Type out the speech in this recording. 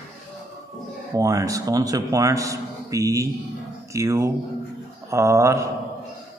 Points, कौन से points? P, Q, R।